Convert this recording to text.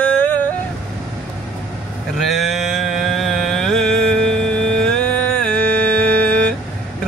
Re.